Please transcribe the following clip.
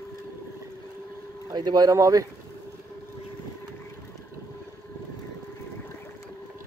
Haydi Bayram abi.